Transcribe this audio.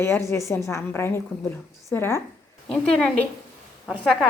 తయారు చేశాను సాంబ్రాణి కుందులు. చూసారా? ఇంతేనండి వర్షాకాలం.